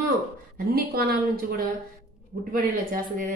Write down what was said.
అన్ని కోణాల నుంచి కూడా ఉట్టిపడేలా చేస్తుంది.